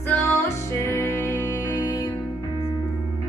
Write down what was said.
So ashamed.